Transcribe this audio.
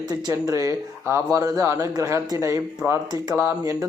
சென்று அவரது அனுகிரகத்தினை பிரார்த்திக்கலாம் என்று.